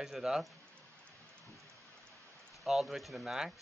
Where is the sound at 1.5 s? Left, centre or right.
Right.